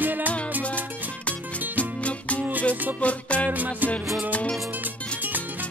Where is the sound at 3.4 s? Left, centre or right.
Right.